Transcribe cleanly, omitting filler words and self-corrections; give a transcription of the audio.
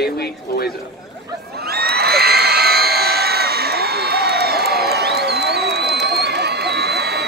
Bailey Loiza.